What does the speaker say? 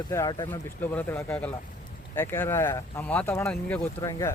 ಆ ಟೈಮ್ನಾಗ ಬಿಸಿಲು ಬರುತ್ತೆ, ಹೇಳೋಕ್ಕಾಗಲ್ಲ. ಯಾಕೆಂದ್ರೆ ನಮ್ಮ ವಾತಾವರಣ ನಿಮಗೆ ಗೊತ್ತಿರೋಂಗೆ.